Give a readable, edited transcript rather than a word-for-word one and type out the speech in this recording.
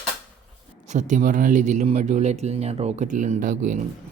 സത്യം പറഞ്ഞാൽ ഇതിലും അടിപൊളിയായിട്ടുള്ള ഞാൻ റോക്കറ്റിൽ ഉണ്ടാക്കുകയാണ്.